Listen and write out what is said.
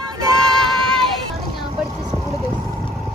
ഞാൻ പഠിച്ച സ്കൂൾ.